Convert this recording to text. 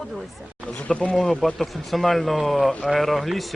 За допомогою багатофункціонального аероглісу.